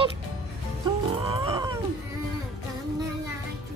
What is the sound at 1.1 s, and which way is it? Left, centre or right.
Wild animals, centre.